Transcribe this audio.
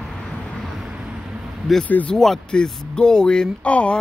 This is what is going on.